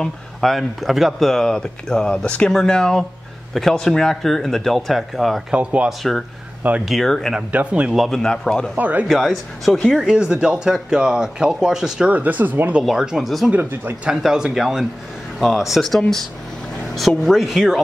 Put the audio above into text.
I've got the skimmer now, the calcium reactor, and the Deltec Kalkwasser gear, and I'm definitely loving that product. All right, guys, so here is the Deltec Kalkwasser stirrer. This is one of the large ones. This one gets up to like 10,000 gallon systems. So right here on